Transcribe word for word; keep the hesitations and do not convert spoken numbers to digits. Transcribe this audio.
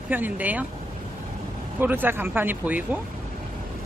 편인데요. 포르자 간판이 보이고.